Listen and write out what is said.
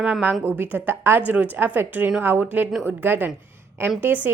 માંગ ઊભી થતાં આજ રોજ આ ફેક્ટરીનું આઉટલેટનું ઉદ્ઘાટન એમટીસી.